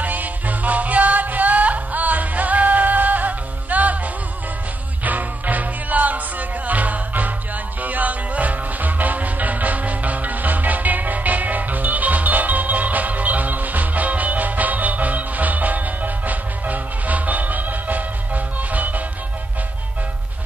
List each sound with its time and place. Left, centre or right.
0.0 s music: right
5.0 s music: right